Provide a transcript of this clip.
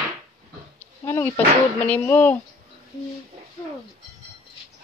Nganong ipasud man nimo?